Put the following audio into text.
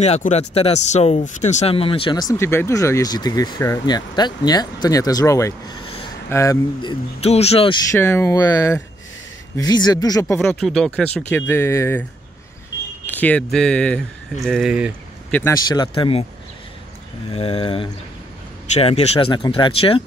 Akurat teraz są w tym samym momencie, następnie bo dużo jeździ tych, nie, tak? Nie? To nie, to jest Rahway. Dużo się, widzę dużo powrotu do okresu, kiedy 15 lat temu przyjechałem pierwszy raz na kontrakcie.